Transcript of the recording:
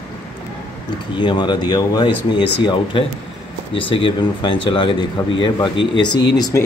देखिए ये हमारा दिया हुआ है, इसमें एसी आउट है, जिससे कि हमने फ़ैन चला के देखा भी है। बाकी एसी इन इसमें।